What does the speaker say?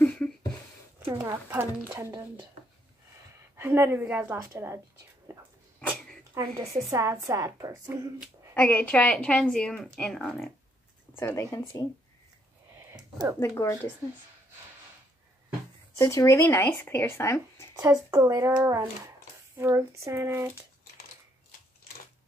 Not pun intended. None of you guys laughed at that, did you? No. I'm just a sad, sad person. Okay, try and zoom in on it so they can see the gorgeousness. So it's really nice, clear slime. It has glitter and fruits in it.